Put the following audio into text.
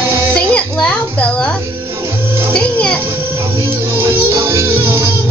Sing it loud, Bella. Sing it.